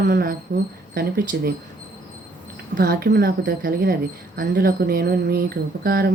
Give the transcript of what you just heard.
నాకు కనిపించింది. భాగ్యము నాకు కలిగినది. అందులకు నేను మీకు ఉపకారం.